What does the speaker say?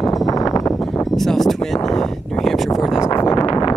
South Twin, New Hampshire 4,000 foot.